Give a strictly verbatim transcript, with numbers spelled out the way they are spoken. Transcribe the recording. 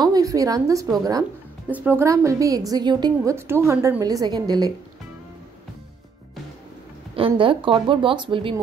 Now if we run this program, this program will be executing with two hundred millisecond delay and the cardboard box will be moved.